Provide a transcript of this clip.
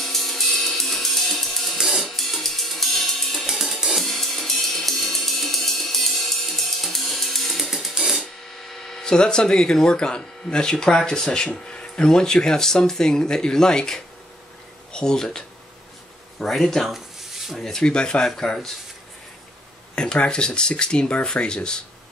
So that's something you can work on. That's your practice session. And once you have something that you like, hold it. Write it down on your 3x5 cards and practice at 16-bar phrases.